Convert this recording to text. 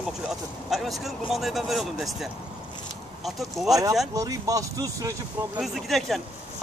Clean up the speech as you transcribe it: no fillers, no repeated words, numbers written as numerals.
Bak şöyle atı. Ayaklarımı sıkarım, kumandayı ben böyle alıyorum desteğe. Atı kovarken Ayakları bastığı sürece problem yok. hızlı giderken.